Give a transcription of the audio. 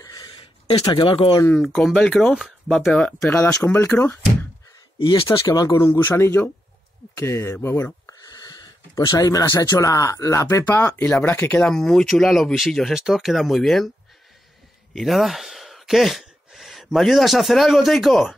Esta que va con velcro, va pegadas con velcro. Y estas que van con un gusanillo, que, bueno, pues ahí me las ha hecho la Pepa y la verdad es que quedan muy chulas los visillos estos, quedan muy bien. Y nada, ¿qué? ¿Me ayudas a hacer algo, Teiko?